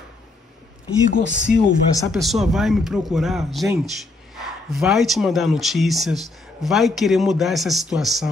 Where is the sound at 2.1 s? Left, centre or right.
Centre.